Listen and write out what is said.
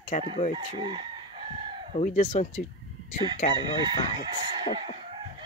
Category 3. But we just went through two category 5s.